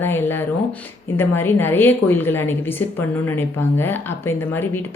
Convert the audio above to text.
தான் எல்லாரும் இந்த மாதிரி நிறைய கோயில்களை அன்றைக்கி விசிட் பண்ணணும்னு நினைப்பாங்க. அப்போ இந்த மாதிரி வீட்டு.